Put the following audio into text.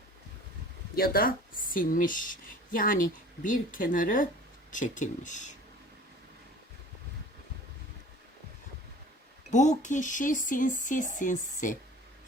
Ya da silmiş. Yani bir kenarı çekilmiş. Bu kişi sinsi sinsi.